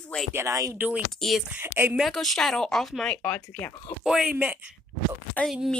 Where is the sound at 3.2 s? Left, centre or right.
Centre.